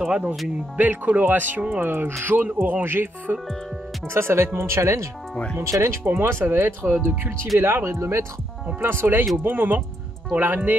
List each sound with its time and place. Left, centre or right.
0.0 s speech: centre
0.7 s speech: right
1.9 s speech: right
5.3 s speech: centre
5.6 s speech: right
6.2 s speech: right
8.8 s speech: right